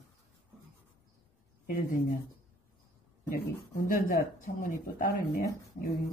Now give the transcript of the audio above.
예를 들면 여기 운전자 창문이 또 따로 있네요. 여기.